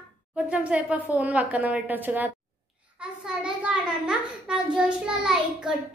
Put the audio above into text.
కొంచెం సేపు ఆ ఫోన్ పక్కన పెట్టొచ్చుగా. సరే కానన్నా, నాకు జోష్లో లైక్ కొట్టు.